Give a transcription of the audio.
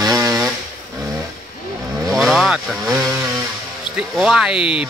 Porota. Uai,